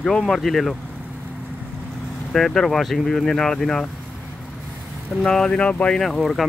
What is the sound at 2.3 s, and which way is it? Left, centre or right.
Speech, centre.